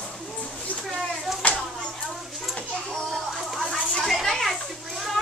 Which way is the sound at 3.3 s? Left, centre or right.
Centre.